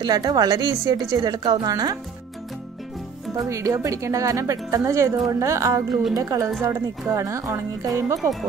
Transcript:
വളരെ ഈസി ആയിട്ട് ചെയ്തെടുക്കാവുന്നതാണ്. അപ്പോൾ വീഡിയോ പിടിക്കേണ്ട കാരണം പെട്ടെന്ന് ചെയ്തുകൊണ്ട് ആ ഗ്ലൂവിന്റെ കളേഴ്സ് അവിടെ നിൽക്കുകയാണ്. ഉണങ്ങിക്കഴിയുമ്പോൾ പൊക്കോളും.